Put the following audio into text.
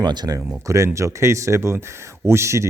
많잖아요. 뭐 그랜저, K7, 5 시리즈.